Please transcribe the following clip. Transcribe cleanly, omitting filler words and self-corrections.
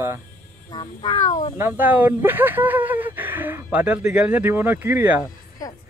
6 tahun. 6 tahun. Padahal tinggalnya di Wonogiri ya.